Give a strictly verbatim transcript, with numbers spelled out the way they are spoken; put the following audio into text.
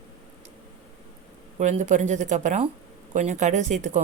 உளுந்து பொரிஞ்சதுக்கப்புறம் கொஞ்சம் கடுகு சேர்த்துக்கோங்க.